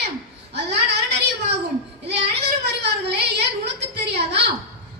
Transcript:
அதுதான் அறநெறியும் ஆகும். இதை அனைவரும் அறிவார்களே, ஏன் உனக்கு தெரியாதா?